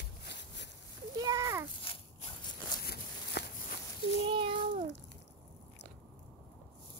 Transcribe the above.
Yeah. Yeah.